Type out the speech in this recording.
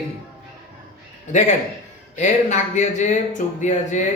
দেখেন এর নাক দিয়ে যে, চোখ দিয়ে যে।